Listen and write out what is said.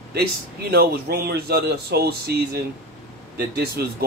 They, you know, it was rumors of this whole season that this was